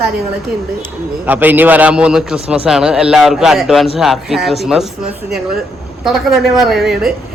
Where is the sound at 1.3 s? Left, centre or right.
Centre.